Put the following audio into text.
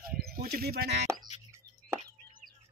कुछ भी बनाए।